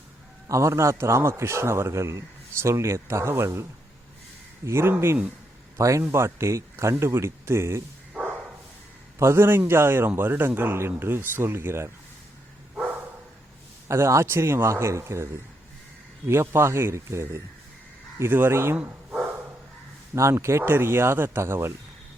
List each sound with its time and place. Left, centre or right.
0.4 s a man's voice: right
5.7 s a man's voice: right
6.0 s a man's voice: right
9.1 s speech: right
13.8 s a man's voice: right
18.2 s speech: right
20.1 s a man's voice: right